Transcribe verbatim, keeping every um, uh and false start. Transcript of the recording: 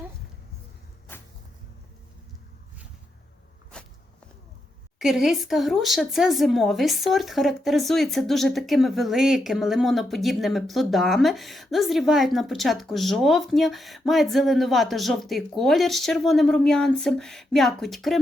Киргизька груша – це зимовий сорт, характеризується дуже такими великими лимоноподібними плодами, дозрівають на початку жовтня, мають зеленувато-жовтий колір з червоним рум'янцем, м'якоть крем.